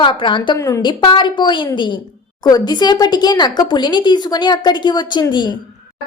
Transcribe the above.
ఆ ప్రాంతం నుండి పారిపోయింది. కొద్దిసేపటికే నక్క పులిని తీసుకుని అక్కడికి వచ్చింది.